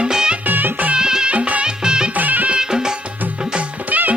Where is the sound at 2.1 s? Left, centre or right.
Right.